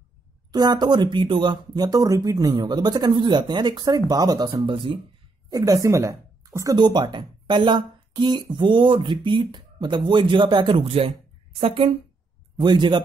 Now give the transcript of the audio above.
तो या तो वो रिपीट होगा या तो वो रिपीट नहीं होगा। तो बच्चे कंफ्यूज हो जाते हैं यार। एक सर एक बात बताओ सिंपल सी, एक डेसिमल है, उसके दो पार्ट हैं। पहला कि वो रिपीट मतलब वो एक जगह पे आकर रुक जाए, सेकंड वो एक जगह।